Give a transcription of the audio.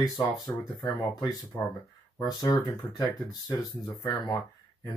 Police officer with the Fairmont Police Department, where I served and protected the citizens of Fairmont in